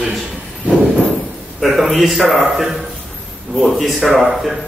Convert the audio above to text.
Женщину. Поэтому есть характер. Вот, есть характер.